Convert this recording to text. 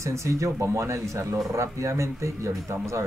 Sencillo, vamos a analizarlo rápidamente y ahorita vamos a ver.